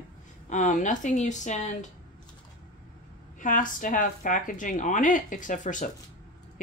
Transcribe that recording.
Nothing you send has to have packaging on it except for soap.